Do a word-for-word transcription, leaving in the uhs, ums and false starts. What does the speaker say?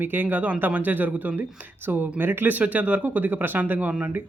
మీకేం కాదు, అంతా మంచిగా జరుగుతుంది. So merit list వచ్చేంత వరకు కొద్దిగా ప్రశాంతంగా ఉండండి.